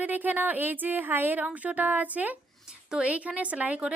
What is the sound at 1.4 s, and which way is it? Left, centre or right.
Speech, right.